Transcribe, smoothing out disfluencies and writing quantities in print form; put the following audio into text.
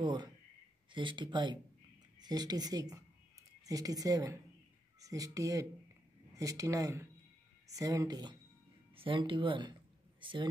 4, 65, 66, 67, 68, 69, 70, 71, 7.